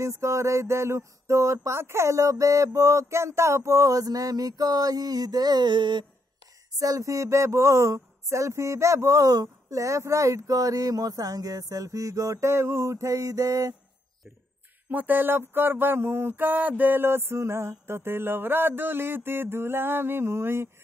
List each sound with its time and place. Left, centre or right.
0.0 s speech: right
6.8 s speech: right
14.9 s mantra: right